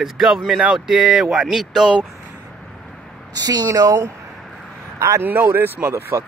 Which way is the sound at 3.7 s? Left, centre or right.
Right.